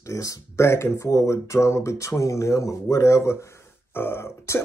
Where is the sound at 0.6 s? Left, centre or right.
Left.